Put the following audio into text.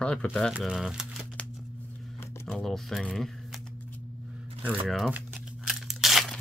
Probably put that in a little thingy. There we go.